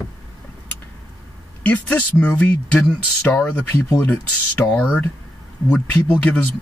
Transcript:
If this movie didn't star the people that it starred, would people give as